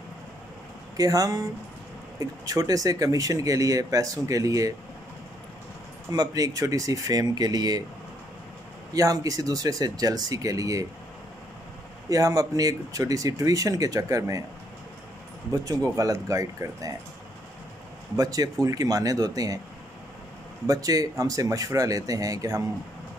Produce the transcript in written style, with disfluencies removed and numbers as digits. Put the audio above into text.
कि हम एक छोटे से कमीशन के लिए, पैसों के लिए, हम अपनी एक छोटी सी फ़ेम के लिए, या हम किसी दूसरे से जलसी के लिए, या हम अपनी एक छोटी सी ट्यूशन के चक्कर में बच्चों को गलत गाइड करते हैं। बच्चे फूल की मानद होते हैं। बच्चे हमसे मशवरा लेते हैं कि हम।